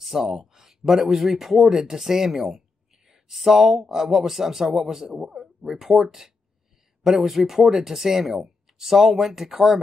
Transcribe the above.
Saul. But it was reported to Samuel. Saul, what was report? But it was reported to Samuel. Saul went to Carmel.